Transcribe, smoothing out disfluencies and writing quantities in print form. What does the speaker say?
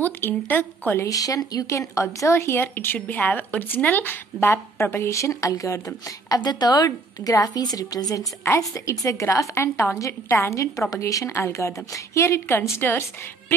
Interpolation. You can observe here it should be have original backpropagation algorithm. If the third graph is represents as it's a graph and tangent propagation algorithm. Here it considers